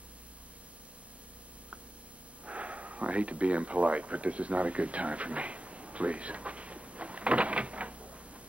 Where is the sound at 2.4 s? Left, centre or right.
Right.